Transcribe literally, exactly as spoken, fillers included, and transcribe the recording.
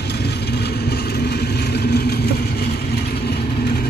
(no speech)